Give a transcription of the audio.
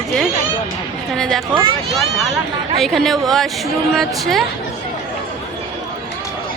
যে এখানে দেখো, এখানে ওয়াশরুম আছে।